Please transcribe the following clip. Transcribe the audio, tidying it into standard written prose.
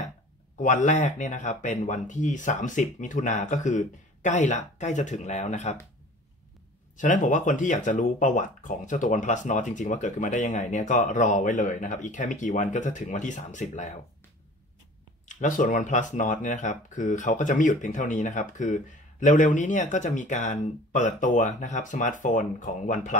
วันแรกเนี่ยนะครับเป็นวันที่ 30 มิถุนาก็คือใกล้ละใกล้จะถึงแล้วนะครับ ฉะนั้นผมว่าคนที่อยากจะรู้ประวัติของเจ้าตัว OnePlus Nord จริงๆว่าเกิดขึ้นมาได้ยังไงเนี่ยก็รอไว้เลยนะครับ อีกแค่ไม่กี่วันก็จะถึงวันที่ 30 แล้ว แล้วส่วน OnePlus Nord เนี่ยนะครับคือเขาก็จะไม่หยุดเพียงเท่านี้นะครับ คือเร็วๆนี้เนี่ยก็จะมีการเปิดตัวนะครับสมาร์ทโฟนของ OnePlus